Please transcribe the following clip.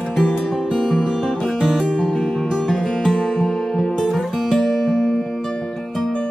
(no speech)